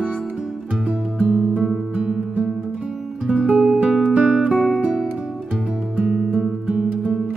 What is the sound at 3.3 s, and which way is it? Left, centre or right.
Music, right.